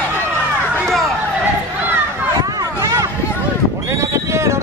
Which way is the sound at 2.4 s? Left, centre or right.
Right.